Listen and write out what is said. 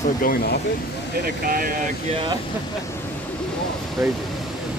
So going off it? In a kayak, yeah. Crazy.